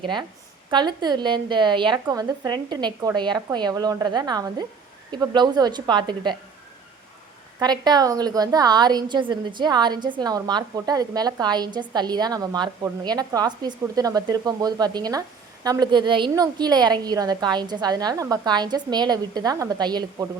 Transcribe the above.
கழுத்துல இந்த இறக்கம் வந்து ஃப்ரண்ட் நெக்கோட இறக்கம் எவ்வளோன்றதை நான் வந்து இப்போ ப்ளவுஸை வச்சு பார்த்துக்கிட்டேன். கரெக்டாக அவங்களுக்கு வந்து 6 இன்ச்சஸ் இருந்துச்சு. 6 இன்ச்சஸில் நான் ஒரு மார்க் போட்டு அதுக்கு மேலே 1/4 இன்ச்சஸ் தள்ளி தான் நம்ம மார்க் போடணும். ஏன்னா கிராஸ் பீஸ் கொடுத்து நம்ம திருப்பும் போது பார்த்திங்கன்னா நம்மளுக்கு இது இன்னும் கீழே இறங்கிரும் அந்த 1/4 இன்ச்சஸ். அதனால நம்ம 1/4 இன்ச்சஸ் மேலே விட்டு தான் நம்ம தையலுக்கு போட்டுக்கணும்.